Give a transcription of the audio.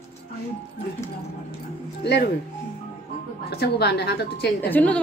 ले रूबी। अच्छा वो बांध है, हाँ तो तू चेंज कर। सुनो।